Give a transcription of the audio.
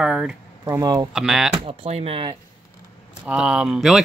Card, promo. A mat. A playmat. The only